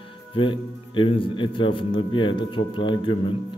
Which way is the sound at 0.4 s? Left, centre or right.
Left.